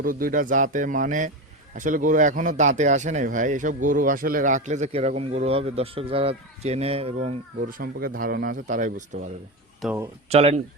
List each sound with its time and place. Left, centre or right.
0.0 s speech: right
9.8 s speech: centre
10.2 s speech: right